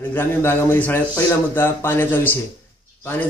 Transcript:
आणि ग्रामीण भागामध्ये सगळ्यात पहिला मुद्दा पाण्याचा विषय. पाण्याचा.